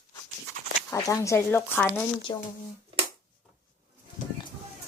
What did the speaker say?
화장실로 가는 중.